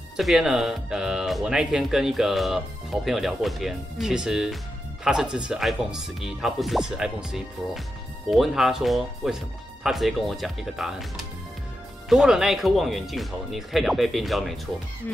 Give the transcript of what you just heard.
这边呢，我那一天跟一个好朋友聊过天，其实他是支持 iPhone 11，他不支持 iPhone 11 Pro。我问他说为什么，他直接跟我讲一个答案：多了那一颗望远镜头，你可以2倍变焦没错。